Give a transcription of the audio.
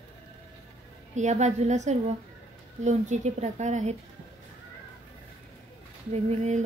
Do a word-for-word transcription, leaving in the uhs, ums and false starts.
या बाजूला सर्व लोणचेचे प्रकार आहेत, वेगवेगळे.